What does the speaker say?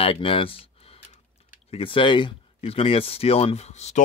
Magnus. You could say he's going to get stolen.